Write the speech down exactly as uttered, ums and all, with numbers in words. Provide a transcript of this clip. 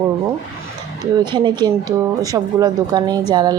করব। তো এখানে কিন্তু সবগুলো দোকানে যারা।